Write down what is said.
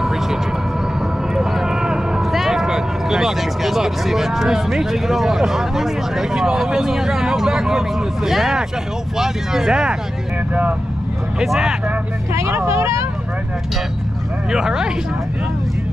Appreciate you. Zach. Thanks, bud. Good luck. Thanks, guys. Good luck. Good to see you, man. Nice to meet you. Keep all the wheels on the ground. No backflips in this thing. Zach. Zach. Hey, Zach. Can I get a photo? You all right?